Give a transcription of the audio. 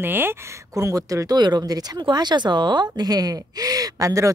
네, 그런 것들도 여러분들이 참고하셔서 네, 만들어.